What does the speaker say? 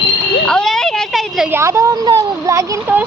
ಅವರೆಲ್ಲ ಹೇಳ್ತಾ ಇದ್ರು, ಯಾವುದೋ ಒಂದು ಬ್ಲಾಗಿನ.